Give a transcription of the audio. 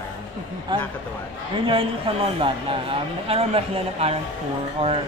Nakakatuwa. Regarding sa mga bata, nagkaroon ba sila ng parang tour or